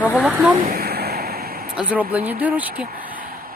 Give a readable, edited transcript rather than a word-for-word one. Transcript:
Волокном зроблені дирочки.